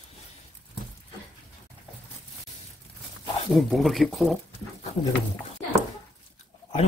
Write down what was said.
이거 뭐가 그렇게 커? 내가 먹어. 아니.